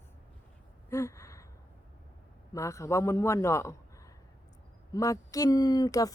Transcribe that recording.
มาค่ะเว้าม่วนๆเนาะ มากินกาแฟ